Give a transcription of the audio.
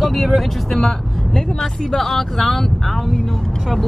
Gonna be a real interesting month. Let me put my seatbelt on because I don't need no trouble.